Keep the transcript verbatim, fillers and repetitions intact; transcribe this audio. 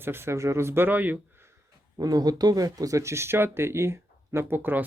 Це все вже розбираю. Воно готове позачищати і на покраску.